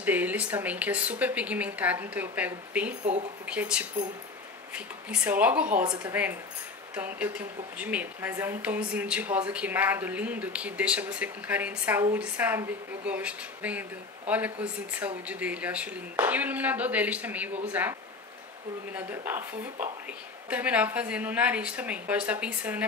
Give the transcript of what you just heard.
Deles também, que é super pigmentado, então eu pego bem pouco, porque é tipo, fica o pincel logo rosa, tá vendo? Então eu tenho um pouco de medo. Mas é um tonzinho de rosa queimado, lindo, que deixa você com carinha de saúde, sabe? Eu gosto. Vendo? Olha a corzinha de saúde dele, eu acho lindo. E o iluminador deles também vou usar. O iluminador é bafo, viu, pai? Vou terminar fazendo o nariz também. Pode estar pensando, né?